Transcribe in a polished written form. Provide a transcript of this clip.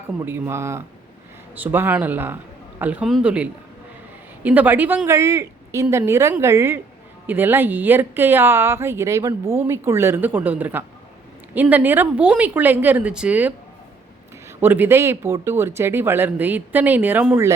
முடியுமா? சுபஹானல்லாஹ், அல்ஹம்துலில்லாஹ். இந்த வடிவங்கள், இந்த நிறங்கள், இதெல்லாம் இயற்கையாக இறைவன் பூமிக்குள்ளேருந்து கொண்டு வந்திருக்கான். இந்த நிறம் பூமிக்குள்ளே எங்கே இருந்துச்சு? ஒரு விதையை போட்டு ஒரு செடி வளர்ந்து இத்தனை நிறமுள்ள